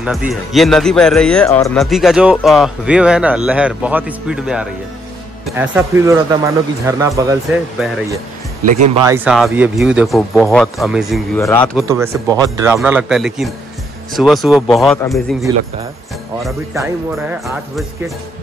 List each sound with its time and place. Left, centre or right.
0.0 s speech: centre
8.6 s speech: right
8.9 s speech: centre
11.7 s speech: centre
15.5 s speech: centre
16.7 s speech: centre